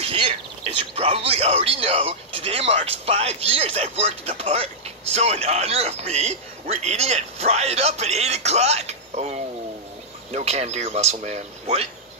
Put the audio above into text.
Here, as you probably already know, today marks 5 years I've worked at the park. So in honor of me, we're eating at Fry It Up at 8 o'clock. Oh, no can do, Muscle Man. What?